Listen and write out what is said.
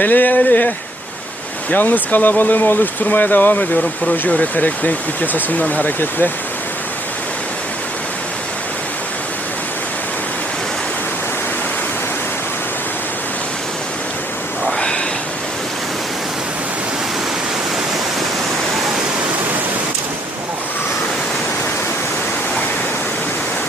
Eleye eleye yalnız kalabalığımı oluşturmaya devam ediyorum. Proje üreterek denklik yasasından hareketle.